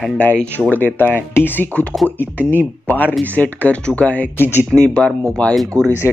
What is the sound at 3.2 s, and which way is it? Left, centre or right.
Speech, left.